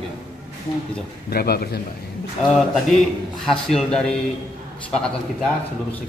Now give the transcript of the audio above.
Gitu. Berapa persen, Pak? Tadi hasil dari kesepakatan kita seluruh.